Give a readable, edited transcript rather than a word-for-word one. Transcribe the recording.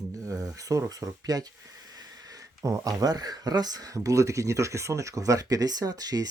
40-45. О, а верх раз, були такі дні, трошки сонечко, верх 50, 60.